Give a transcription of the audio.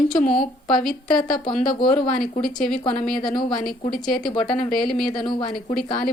కొంచెము పవిత్రత పొందగోరు వాని కుడి చెవి కొన మీదను, వాని కుడి చేతి బొటన వ్రేలి మీదను, వాని కుడి కాలి.